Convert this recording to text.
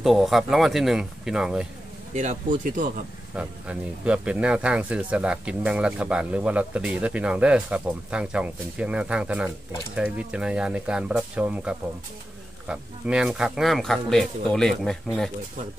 โตครับ รางวัลที่ 1 พี่น้องเอ้ย นี่ล่ะปู่สิโทรครับ ครับ อันนี้เพื่อเป็นแนวทางซื้อสลากกินแบ่งรัฐบาลหรือว่าลอตเตอรี่เด้อพี่น้องเด้อครับผม ทางช่องเป็นเพียงแนวทางเท่านั้น โปรดใช้วิจารณญาณในการรับชมครับผม ครับ แม่นคักงามคักเลข ตัวเลขไหมมึงเนี่ย อวยพร